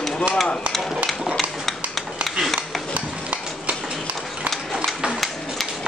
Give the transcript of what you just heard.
戻らん。